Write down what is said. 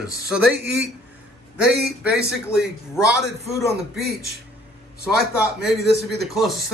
So they eat basically rotted food on the beach. So I thought maybe this would be the closest